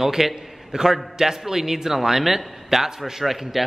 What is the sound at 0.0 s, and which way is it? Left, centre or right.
A man's voice, centre.